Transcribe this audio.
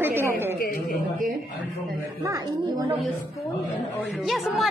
Everything okay. Okay. Nah, ini You want to use spoon and oil? Ya, semua.